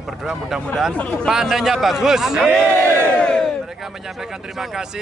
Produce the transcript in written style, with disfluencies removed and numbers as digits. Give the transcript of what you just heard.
Berdoa mudah-mudahan panennya bagus. Mereka menyampaikan terima kasih.